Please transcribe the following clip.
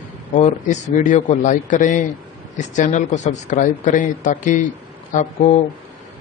और इस वीडियो को लाइक करें, इस चैनल को सब्सक्राइब करें ताकि आपको।